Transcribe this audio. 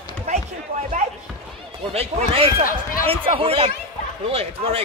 Weg, Boy, weg. Weg, weg. Enzo, hol ihn. Ruhe, jetzt mal weg.